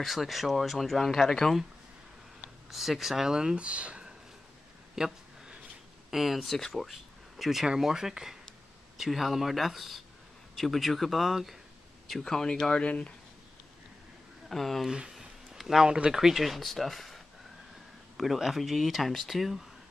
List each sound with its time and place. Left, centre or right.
0.0 s speech: centre
2.4 s speech: centre; by 4.0 s right
4.9 s a sound: centre
6.0 s speech: centre
12.1 s speech: centre
14.5 s speech: centre
14.9 s speech: centre